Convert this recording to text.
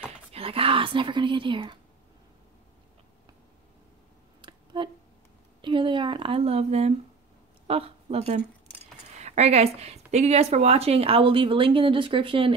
You're like, ah, it's never gonna get here. But here they are, and I love them. Oh, love them. All right, guys, thank you guys for watching. I will leave a link in the description.